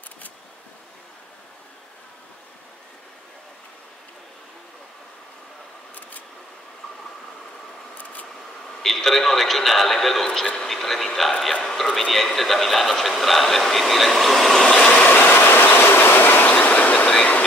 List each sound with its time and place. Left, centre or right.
8.0 s a sound: left
8.8 s speech: centre
10.4 s vehicle: centre
10.7 s speech: centre
14.7 s vehicle: centre
15.0 s train: left